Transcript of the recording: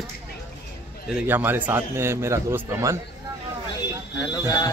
ये देखिए हमारे साथ में मेरा दोस्त अमन।